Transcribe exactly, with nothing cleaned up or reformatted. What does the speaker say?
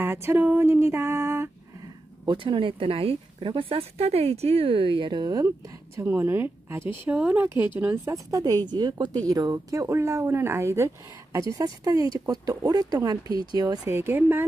사천 원입니다. 오천 원 했던 아이. 그리고 사스타데이즈 여름 정원을 아주 시원하게 해주는 사스타데이즈 꽃도 이렇게 올라오는 아이들, 아주 사스타데이즈 꽃도 오랫동안 피지요. 세 개 만.